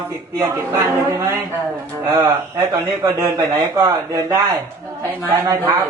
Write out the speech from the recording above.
ติดเตียงติดบ้านเลยใช่ไหม เออ แล้วตอนนี้ก็เดินไปไหนก็เดินได้ ใช้ไม้ ใช้ไม้เท้า